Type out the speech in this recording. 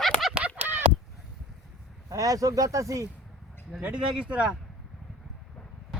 হ্যাঁ, চোখ ধরতাছি, রেডি থাকিস তোরা।